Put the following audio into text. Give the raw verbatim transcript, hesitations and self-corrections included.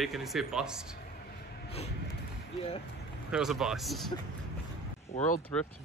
Can you say bust? Yeah. That was a bust. World Thrift.